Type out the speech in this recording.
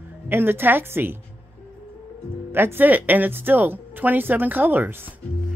In the taxi. That's it, and it's still 27 colors.